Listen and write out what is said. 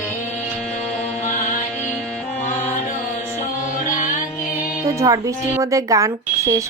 তো ঝড় বৃষ্টির মধ্যে গান শেষ।